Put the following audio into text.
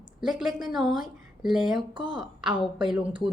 เล็กๆ น้อยๆแล้วก็เอาไปลงทุน